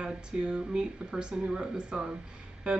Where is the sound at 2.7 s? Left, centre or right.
Right.